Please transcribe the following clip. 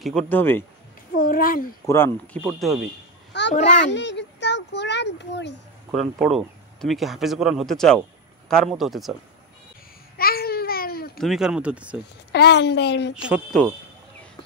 কি করতে হবে? কোরআন। কোরআন কি পড়তে হবে? কোরআন। তো কোরআন পড়ি। কোরআন পড়ো। তুমি কি হাফেজ কোরআন হতে চাও? কার মতো হতে চাও? রাহান ভাইয়ের মতো। তুমি কার মতো হতে চাও? রাহান ভাইয়ের মতো। সত্য?